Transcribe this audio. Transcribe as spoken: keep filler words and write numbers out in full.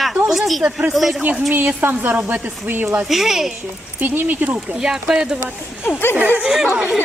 Хто вже з присутніх вміє сам заробити свої власні гроші? Підніміть руки. Я колядувати.